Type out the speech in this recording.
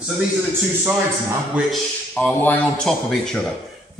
So these are the two sides now, which are lying on top of each other.